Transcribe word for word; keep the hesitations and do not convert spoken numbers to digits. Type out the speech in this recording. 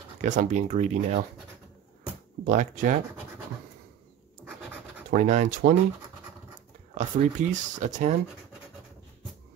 Guess I'm being greedy now. Blackjack. twenty-nine twenty. A three-piece, a ten.